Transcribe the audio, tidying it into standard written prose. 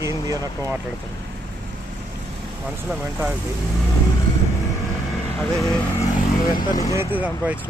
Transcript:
ఏంది అన్నట్టు మాట్లాడతారు. మనుషుల మెంటాలిటీ అదే. నువ్వు ఎంత నిజాయితీ సంపాదించిన.